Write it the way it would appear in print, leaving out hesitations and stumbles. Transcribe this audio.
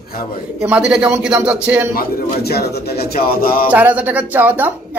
হ্যাঁ ভাই। এই মাদিটা কেমন কি দাম চাচ্ছেন? মাদিরা ভাই 4000 টাকা চাওয়া দাম। 4000 টাকার চাওয়া দাম।